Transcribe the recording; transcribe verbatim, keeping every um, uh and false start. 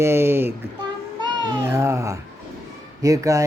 एक हा, हे काय?